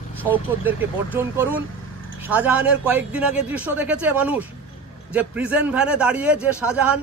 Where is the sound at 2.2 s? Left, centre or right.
Centre.